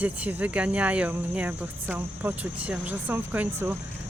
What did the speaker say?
Dzieci wyganiają mnie, bo chcą poczuć się, że są w końcu.